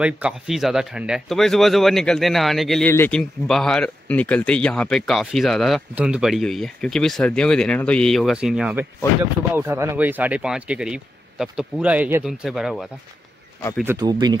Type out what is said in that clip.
भाई काफ़ी ज़्यादा ठंड है। तो भाई सुबह सुबह निकलते हैं नहाने के लिए, लेकिन बाहर निकलते ही यहाँ पे काफ़ी ज़्यादा धुंध पड़ी हुई है, क्योंकि भाई सर्दियों के दिन है ना, तो यही होगा सीन यहाँ पे। और जब सुबह उठा था ना कोई 5:30 के करीब, तब तो पूरा एरिया धुंध से भरा हुआ था। अभी तो धूप भी निकल।